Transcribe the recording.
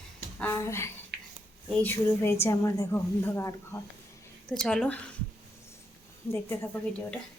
আর এই শুরু হয়েছে আমার দেখো অন্ধকার ঘর। তো চলো দেখতে থাকো ভিডিওটা।